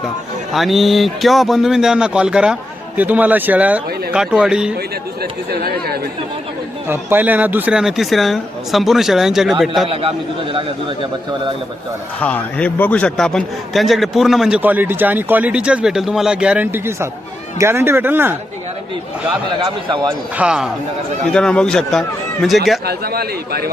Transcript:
आणि केव्हा पण तुम्ही त्यांना कॉल करा, ते तुम्हाला शेळ्या काटवाडी पहिल्या, दुसऱ्या, तिसऱ्या लागल्या शेळ्या भेटतील. पहिल्या ना, दुसऱ्या ना, तिसऱ्या संपूर्ण शेळ्या यांच्याकडे भेटतात. लागला गाबणी दुधाच्या लागल्या दुधाच्या, बच्चावाल्या लागल्या बच्चावाल्या. हां, हे बघू शकता आपण, त्यांच्याकडे पूर्ण म्हणजे क्वालिटीच्या आणि क्वालिटीच्याच भेटेल तुम्हाला, गॅरंटी की साथ. गॅरंटी भेटेल ना? गॅरंटी, गाबणीला गाबणी सांगू आम्ही. हां, मित्रांनो, बघू शकता म्हणजे खालचा माल आहे भारी.